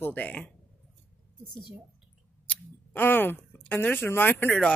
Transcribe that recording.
Day. This is your. Oh, and this is my $100.